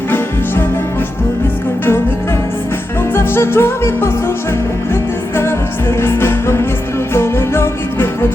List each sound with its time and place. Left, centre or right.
3.2 s music: left
6.0 s music: left